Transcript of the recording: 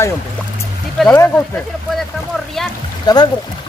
Ay, hombre. Sí, pero ya vengo usted. Si lo puede camorrear. Ya vengo.